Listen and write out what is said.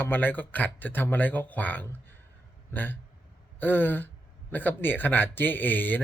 ำอะไรก็ขัดจะทำอะไรก็ขวาง นะ เออ นะครับเนี่ยขนาดเจ๊เอ